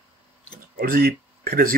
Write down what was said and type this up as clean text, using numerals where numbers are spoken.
Also die Petersilie.